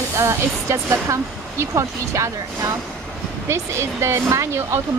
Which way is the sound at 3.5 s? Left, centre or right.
Right.